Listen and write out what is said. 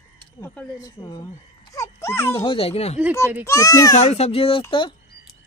पकड़ लेना। इतनी तो हो जाएगी ना, इतनी सारी सब्जी है दोस्तों।